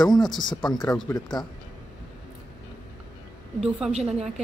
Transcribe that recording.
Na co se pan Kraus bude ptát? Doufám, že na nějaké.